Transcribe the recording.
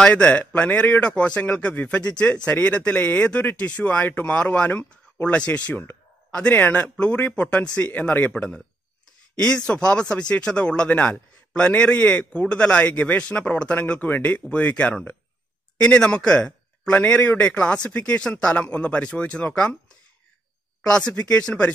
അതായത് പ്ലനേറിയയുടെ കോശങ്ങൾക്ക് വിഭജിച്ച് ശരീരത്തിലെ ഏതൊരു ടിഷ്യൂ ആയിട്ട് മാറുവാനും ഉള്ള ശേഷിയുണ്ട്. അതിനെയാണ് പ്ലൂറി പൊട്ടൻസി എന്നറിയപ്പെടുന്നത്. ഈ സ്വഭാവ സവിശേഷത ഉള്ളതിനാൽ പ്ലനേറിയയെ കൂടുതലായി ഗവേഷണ പ്രവർത്തനങ്ങൾക്ക് വേണ്ടി ഉപയോഗിക്കാറുണ്ട്. ഇനി നമുക്ക് പ്ലനേറിയയുടെ ക്ലാസിഫിക്കേഷൻ തലം ഒന്ന് പരിശോധിച്ച് നോക്കാം. ക്ലാസിഫിക്കേഷൻ.